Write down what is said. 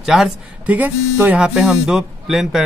Charge, ठीक है। तो यहाँ पे हम दो प्लेन।